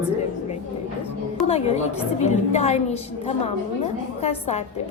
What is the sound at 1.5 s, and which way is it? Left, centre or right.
A woman's voice, centre.